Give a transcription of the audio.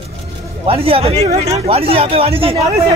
वाणी जी यहाँ पे, वाणी जी यहाँ पे, वाणी जी।